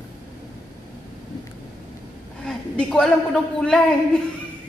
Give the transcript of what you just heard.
Di ko alam kung anong kulay.